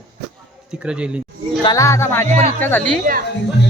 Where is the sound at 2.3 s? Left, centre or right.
Right.